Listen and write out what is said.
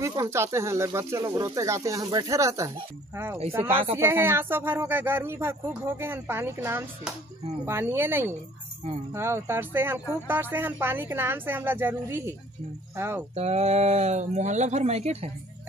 भी पहुंचाते हैं, बच्चे लोग रोते गाते हैं, बैठे रहते हैं। हाँ, ऐसे का समस्या है, आंसू भर हो गए, गर्मी भर खूब हो गए हैं पानी के नाम से। पानी नहीं है। हाँ, तरसे हम खूब तरसे हम पानी के नाम से, हमला जरूरी है। हाँ। तो मोहल्ला भर मार्केट है।